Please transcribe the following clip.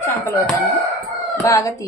చంకలోతను బాగా.